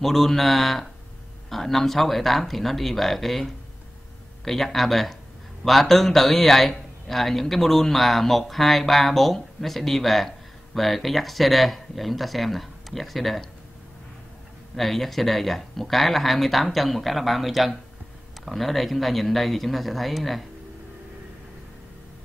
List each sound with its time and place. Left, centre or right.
0.0 s a man's voice: centre
14.8 s a man's voice: centre